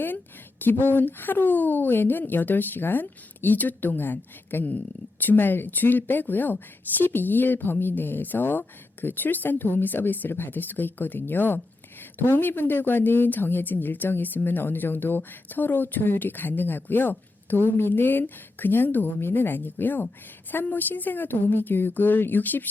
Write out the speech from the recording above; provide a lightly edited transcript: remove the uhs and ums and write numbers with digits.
기본 하루에는 8시간, 2주 동안, 그러니까 주말, 주일 빼고요. 12일 범위 내에서 그 출산 도우미 서비스를 받을 수가 있거든요. 도우미 분들과는 정해진 일정이 있으면 어느 정도 서로 조율이 가능하고요. 도우미는 그냥 도우미는 아니고요. 산모 신생아 도우미 교육을 60